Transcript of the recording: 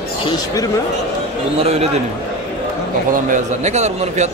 Keşbir mi? Bunlara öyle deniyor. Kafadan beyazlar. Ne kadar bunların fiyatları?